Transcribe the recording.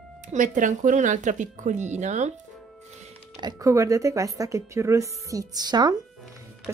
Mettere ancora un'altra piccolina. Ecco, guardate questa che è più rossiccia.